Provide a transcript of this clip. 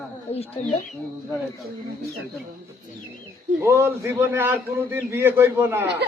বল, জীবনে আর কোনোদিন বিয়ে করব না।